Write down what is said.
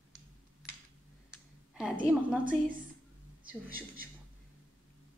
هذه مغناطيس، شوفوا شوفوا شوفوا.